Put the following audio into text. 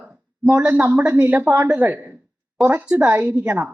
മോളെ, നമ്മുടെ നിലപാടുകൾ ഉറച്ചതായിരിക്കണം.